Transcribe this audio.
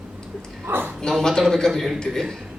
ನಾವು ಮಾತಾಡಬೇಕಾದ್ರೆ ಹೇಳ್ತೀವಿ.